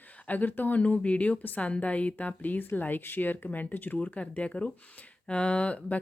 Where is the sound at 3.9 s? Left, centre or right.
Left.